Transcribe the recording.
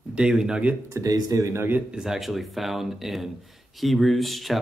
Daily Nugget. Today's Daily Nugget is actually found in Hebrews chapter